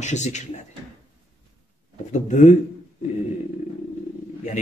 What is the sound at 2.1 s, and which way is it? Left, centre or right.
Speech, left.